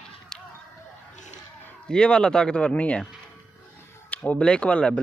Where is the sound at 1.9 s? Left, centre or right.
Centre.